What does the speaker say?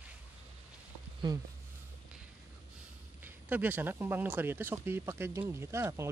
Tah biasana kembang nu kieu teh sok dipake jeung ieu tah.